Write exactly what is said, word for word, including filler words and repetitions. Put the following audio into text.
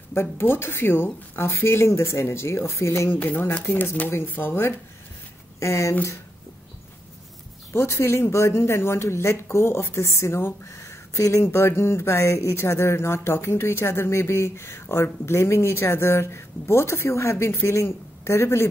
But both of you are feeling this energy of feeling, you know, nothing is moving forward, and both feeling burdened and want to let go of this, you know, feeling burdened by each other, not talking to each other maybe, or blaming each other. Both of you have been feeling terribly